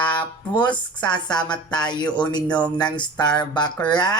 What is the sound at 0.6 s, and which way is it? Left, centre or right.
Speech, centre.